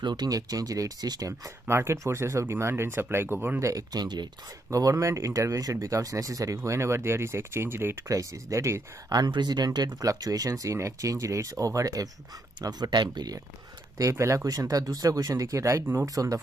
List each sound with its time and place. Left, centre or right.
0.0 s speech: right
1.7 s speech: right
3.6 s speech: right
4.6 s speech: right
8.1 s speech: right
9.3 s speech: right
12.6 s speech: right
13.9 s speech: right